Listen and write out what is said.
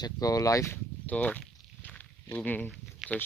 Jako live, to byłbym coś.